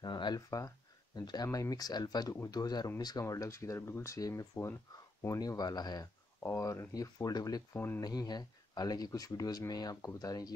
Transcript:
Alpha, MI Mix Alpha जो 2019 का model है उसकी तरह बिल्कुल सेम फ़ोन होने वाला है। और ये फोल्डेबल एक फ़ोन नहीं है, हालांकि कुछ वीडियोस में आपको बता रहे हैं कि।